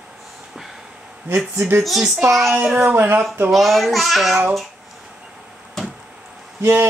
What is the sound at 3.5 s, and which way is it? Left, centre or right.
Speech, centre.